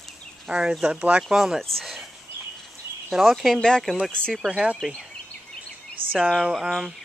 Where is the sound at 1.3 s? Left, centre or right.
Centre.